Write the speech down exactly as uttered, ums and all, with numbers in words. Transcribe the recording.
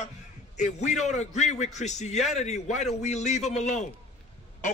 If we don't agree with Christianity, why don't we leave them alone?